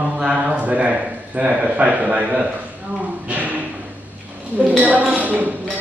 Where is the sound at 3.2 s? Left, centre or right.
Right.